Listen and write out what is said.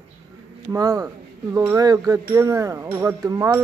Más lo bello que tiene Guatemala.